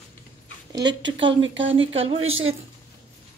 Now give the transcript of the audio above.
Electrical, mechanical. Where is it?